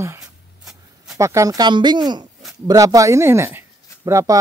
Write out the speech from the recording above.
Pakan kambing berapa ini, Nek? Berapa?